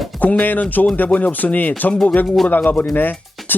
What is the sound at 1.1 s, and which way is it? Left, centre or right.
Speech, left.